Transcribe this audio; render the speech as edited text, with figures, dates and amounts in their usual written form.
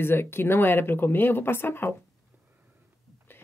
Que não era pra eu comer, eu vou passar mal.